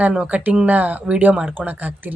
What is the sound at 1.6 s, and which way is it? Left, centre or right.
Speech, right.